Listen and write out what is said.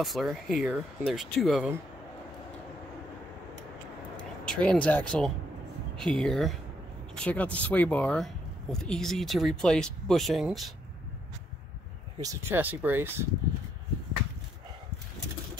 Muffler here, and there's two of them. Transaxle here. Check out the sway bar with easy to replace bushings. Here's the chassis brace.